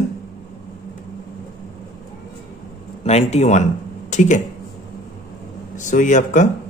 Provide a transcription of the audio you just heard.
91, ठीक है। सो ये आपका।